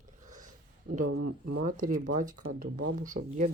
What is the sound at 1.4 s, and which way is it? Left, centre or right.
Speech, right.